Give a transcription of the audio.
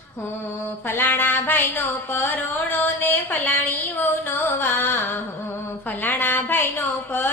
હું ફલાણા ભાઈનો પરોણો ને ફલાણી વહુનો વાહો, ફલાણા ભાઈનો.